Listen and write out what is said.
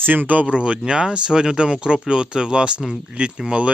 Всім доброго дня! Сьогодні будемо окроплювати власну літню малину.